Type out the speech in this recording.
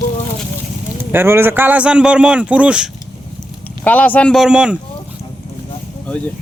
এরপরে হচ্ছে কালাচান বর্মন পুরুষ, কালাচান বর্মন।